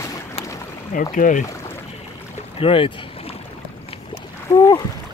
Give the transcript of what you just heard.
Okay, great. Whew.